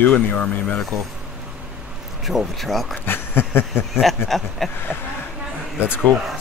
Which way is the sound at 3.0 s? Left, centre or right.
Left.